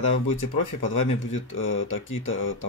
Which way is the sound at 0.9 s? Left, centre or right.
Left.